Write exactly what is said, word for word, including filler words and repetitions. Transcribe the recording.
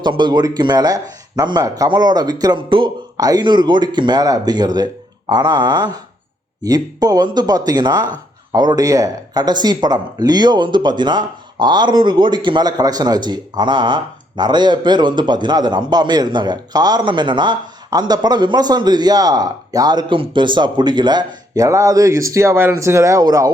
ஐம்பது கோடிக்கு மேலே, நம்ம கமலோட விக்ரம் டூ ஐநூறு கோடிக்கு மேலே அப்படிங்கிறது. ஆனால் இப்போ வந்து பார்த்தீங்கன்னா அவருடைய கடைசி படம் லியோ வந்து பார்த்தீங்கன்னா ஆறுநூறு கோடிக்கு மேலே கலெக்ஷன் ஆச்சு. ஆனால் நிறைய பேர் வந்து பார்த்தீங்கன்னா அதை நம்பாமே இருந்தாங்க. காரணம் என்னென்னா, அந்த படம் விமர்சன ரீதியாக யாருக்கும் பெருசாக பிடிக்கல. எல்லாவது ஹிஸ்ட்ரி ஆஃப் வயலன்ஸுங்கிற ஒரு.